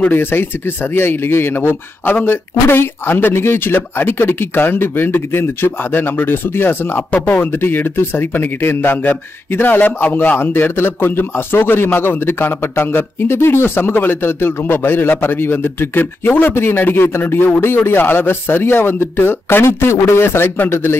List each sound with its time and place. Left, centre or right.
0.0 s a man's voice: left